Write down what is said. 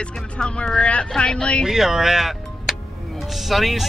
Is gonna tell them where we're at finally. We are at Sonny's.